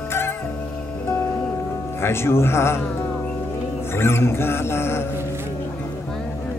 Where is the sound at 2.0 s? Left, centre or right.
Left.